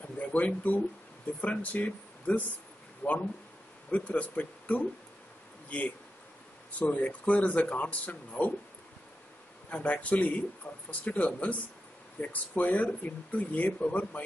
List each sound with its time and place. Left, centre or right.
0.2 s speech: left
9.7 s speech: left